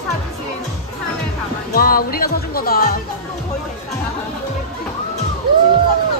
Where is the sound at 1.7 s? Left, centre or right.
Left.